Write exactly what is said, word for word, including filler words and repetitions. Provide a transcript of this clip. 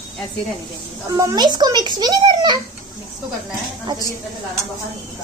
ऐसे ही रहने देंगे। मम्मी इसको मिक्स भी नहीं करना? मिक्स तो करना है, अंदर ही अंदर मिलाना, बाहर नहीं।